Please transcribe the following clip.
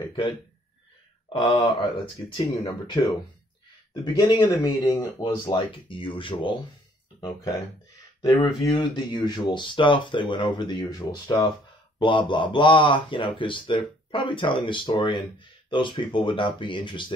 Good. All right, let's continue. Number two. The beginning of the meeting was like usual. Okay. They reviewed the usual stuff. They went over the usual stuff. Blah, blah, blah. You know, because they're probably telling the story and those people would not be interested.